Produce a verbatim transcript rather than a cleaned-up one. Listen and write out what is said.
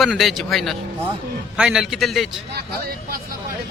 पण द्यायची final? Final कितीला द्यायची?